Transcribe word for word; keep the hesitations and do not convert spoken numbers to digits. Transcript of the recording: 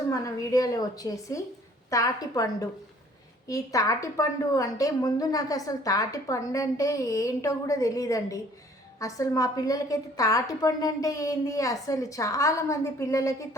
మన వీడియోలో వచ్చేసి తాటిపండు. ఈ తాటిపండు అంటే ముందు నాకు అసలు తాటిపండు అంటే ఏంటో కూడా తెలియదండి. అసలు మా పిల్లలకైతే తాటిపండు అంటే ఏంది, అసలు చాలామంది పిల్లలకి.